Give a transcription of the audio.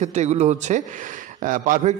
ক্ষেত্রে এগুলো হচ্ছে পারফেক্ট।